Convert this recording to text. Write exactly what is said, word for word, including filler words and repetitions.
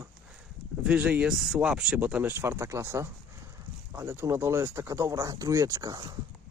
Wyżej jest słabszy, bo tam jest czwarta klasa. Ale tu na dole jest taka dobra trójeczka.